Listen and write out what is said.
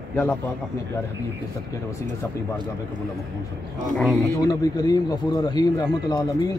या अल्लाह पाक अपने प्यारे हबीब के सदक़े वसीले से अपनी बारगाह में कबूल मकबूल फरमा। तो नबी करीम गफूर रहीम रहमतुल आलमीन।